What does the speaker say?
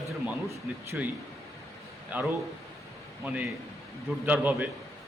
রাজ্যের মানুষ নিশ্চয়ই আরও মানে জোরদারভাবে।